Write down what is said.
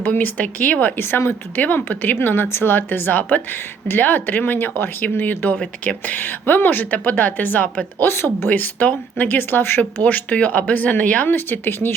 Або міста Києва, і саме туди вам потрібно надсилати запит для отримання архівної довідки. Ви можете подати запит особисто, надіславши поштою, або за наявності технічної.